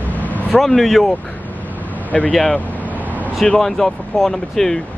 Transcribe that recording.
From New York. Here we go. She lines up for par number 2.